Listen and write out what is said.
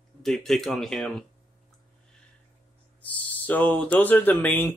They pick on him. So those are the main